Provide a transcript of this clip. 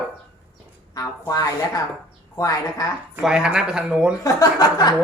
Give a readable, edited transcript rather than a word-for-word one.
เอาควายแล้วค่ะ ควายนะคะ ไฟหันหน้าไปทางโน้นหันหน้าไปทางโน้น